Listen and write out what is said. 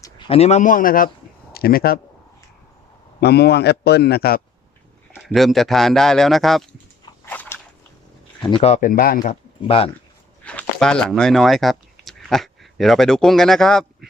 อันนี้มะม่วงนะครับ เห็นไหมครับ มะม่วงแอปเปิลนะครับ เริ่มจะทานได้แล้วนะครับ อันนี้ก็เป็นบ้านครับ บ้านหลังน้อยๆครับ อ่ะเดี๋ยวเราไปดูกุ้งกันนะครับ